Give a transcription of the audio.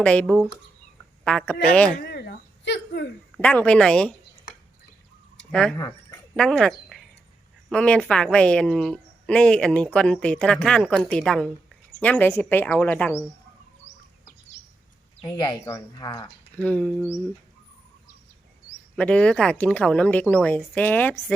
ใดบู ปากกระแป ดังไปไหน ฮะ หัก ดังหัก บ่แม่นฝากไว้อันในอันนี้ก่อนติธนาคารก่อนติดังยามใดสิไปเอาละดัง ให้ใหญ่ก่อนค่ะ มาเด้อค่ะ กินข้าวนำเด็กหน่อยแซ่บ